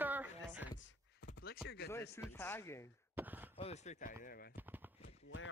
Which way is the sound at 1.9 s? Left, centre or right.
Centre.